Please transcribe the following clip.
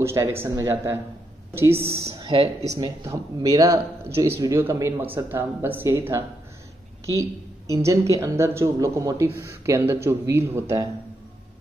उस डायरेक्शन में जाता है। चीज़ है इसमें। तो मेरा जो इस वीडियो का मेन मकसद था बस यही था कि इंजन के अंदर जो लोकोमोटिव के अंदर जो व्हील होता है।